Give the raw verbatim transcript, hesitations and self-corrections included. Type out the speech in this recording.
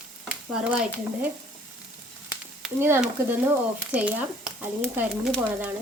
വറവായിട്ടുണ്ട്. ഇനി നമുക്കിതൊന്ന് ഓഫ് ചെയ്യാം, അല്ലെങ്കിൽ കരിഞ്ഞു പോണതാണ്.